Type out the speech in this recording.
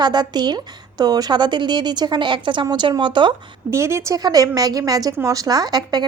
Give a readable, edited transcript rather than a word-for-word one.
সাদা তিল। তো সাদা তিল দিয়ে দিচ্ছি এখানে 1 চা চামচের মতো। দিয়ে দিচ্ছি এখানে ম্যাগি ম্যাজিক মশলা 1 প্যাকেট।